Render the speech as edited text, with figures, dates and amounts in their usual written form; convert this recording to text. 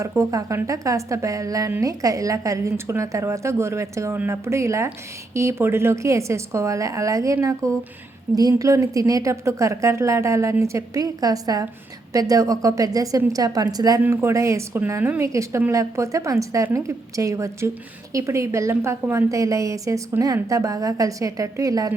వరకు కాకుండా కాస్త బెల్లాన్ని ఇలా కరిగించుకున్న తర్వాత గోరువెచ్చగా ఉన్నప్పుడు ఇలా ఈ పొడిలోకి వేసేసుకోవాలి. అలాగే నాకు దీంట్లోని తినేటప్పుడు కరకరలాడాలని చెప్పి కాస్త ఒక పెద్ద చెంచా పంచదారను కూడా వేసుకున్నాను. మీకు ఇష్టం లేకపోతే పంచదారని కిప్ చేయవచ్చు. ఇప్పుడు ఈ బెల్లం పాకం అంతా ఇలా వేసేసుకుని అంతా బాగా కలిసేటట్టు ఇలా.